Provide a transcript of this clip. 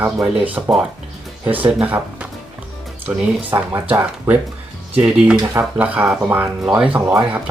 ครับ Wireless Sport Headset นะครับ ตัวนี้สั่งมาจากเว็บ JD นะครับ ราคาประมาณ 100 200 นะครับ